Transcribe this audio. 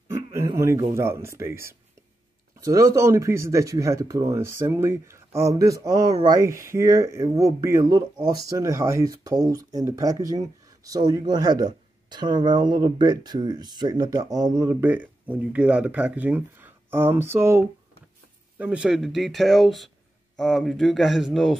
when he goes out in space. So those are the only pieces that you have to put on assembly. This arm right here, it will be a little off-center how he's posed in the packaging. So you're going to have to turn around a little bit to straighten up that arm a little bit when you get out of the packaging. So let me show you the details. You do got his little